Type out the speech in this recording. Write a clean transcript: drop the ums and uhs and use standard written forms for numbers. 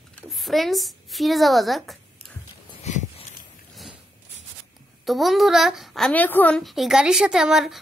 Friends, ফিরে যাওয়া যাক। তো বন্ধুরা, আমি এখন এই গাড়ির সাথে আমার